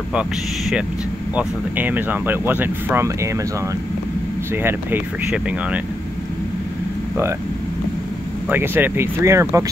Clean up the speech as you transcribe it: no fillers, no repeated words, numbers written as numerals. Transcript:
Bucks shipped off of Amazon, but it wasn't from Amazon, so you had to pay for shipping on it. But like I said, I paid 300 bucks.